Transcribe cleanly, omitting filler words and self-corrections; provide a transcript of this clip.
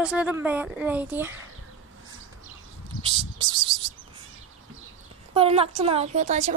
Özledim ben Lady'yi. Barınakta ne yapıyordu acaba?